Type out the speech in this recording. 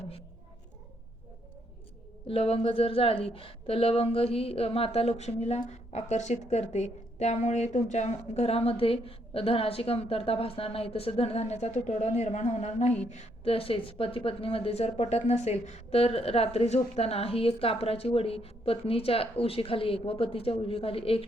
लवंग जर जाळली तर लवंग ही माता लक्ष्मीला आकर्षित करते, त्यामुळे तुमच्या घरामध्ये धनाची कमतरता भासणार नाही, तसंच धनधान्याचा तुटवडा निर्माण होणार नाही. तसेच पती पत्नीमध्ये जर पटत नसेल तर रात्री झोपताना ही एक कापराची वडी पत्नीच्या उशीखाली एक व पतीच्या उशीखाली एक.